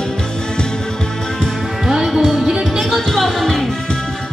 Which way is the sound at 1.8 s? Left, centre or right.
Centre.